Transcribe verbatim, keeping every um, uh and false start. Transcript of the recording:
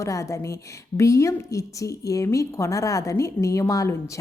రాదని, బియ్యం ఇచ్చి ఏమీ కొనరాదని నియమాలుంచారు.